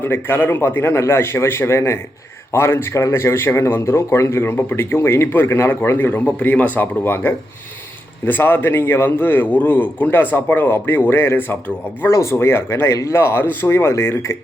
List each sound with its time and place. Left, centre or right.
0.0 s a man's voice: left